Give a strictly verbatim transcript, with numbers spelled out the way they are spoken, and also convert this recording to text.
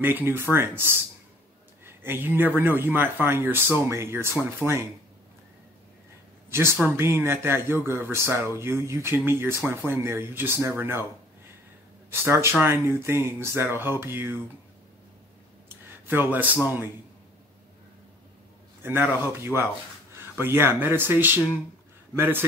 Make new friends. And you never know, you might find your soulmate, your twin flame. Just from being at that yoga recital, you, you can meet your twin flame there. You just never know. Start trying new things that'll help you feel less lonely. And that'll help you out. But yeah, meditation, meditation.